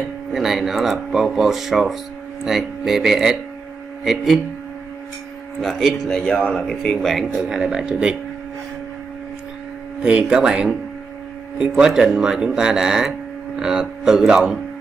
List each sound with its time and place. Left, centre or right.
0.3 s speech: centre
5.6 s speech: centre
10.0 s speech: centre